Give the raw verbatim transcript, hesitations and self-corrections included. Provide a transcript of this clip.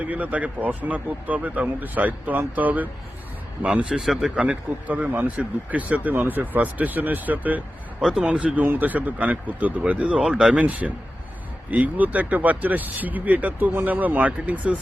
গেলে তাকে পড়াশোনা করতে হবে, তার মধ্যে সাহিত্য আনতে হবে, মানুষের সাথে কানেক্ট করতে হবে, মানুষের দুঃখের সাথে, মানুষের ফ্রাস্ট্রেশনের সাথে, হয়তো মানুষের যৌনতার সাথে কানেক্ট করতে হতে পারে। This are all dimension. এইগুলোতে একটা বাচ্চারা শিখবে। এটা তো মানে আমরা মার্কেটিং সেলস।